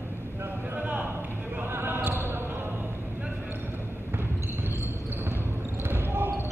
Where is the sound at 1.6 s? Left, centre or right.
Right.